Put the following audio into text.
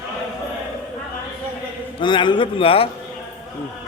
నన్ను చూపెట్టుందా?